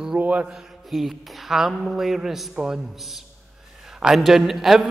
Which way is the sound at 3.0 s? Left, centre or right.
Centre.